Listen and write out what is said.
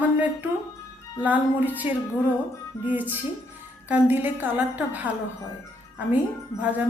সামান্য একটু লাল মরিচের গুঁড়ো দিয়েছি, কারণ দিলে কালারটা ভালো হয়। আমি ভাজা।